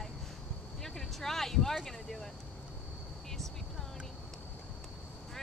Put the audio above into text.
You're not gonna try, you are gonna do it. Be a sweet pony.